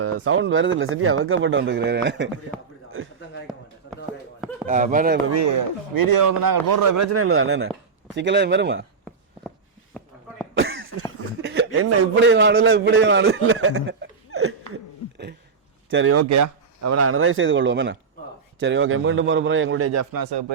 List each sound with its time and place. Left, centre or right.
0.0 s speech: right
4.6 s speech: centre
5.3 s speech: right
9.9 s a sound: centre
10.6 s cough: right
11.4 s a sound: right
12.3 s a man's voice: right
15.9 s speech: right
20.1 s speech: right